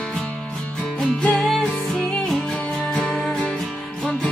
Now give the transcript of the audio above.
And this year, want.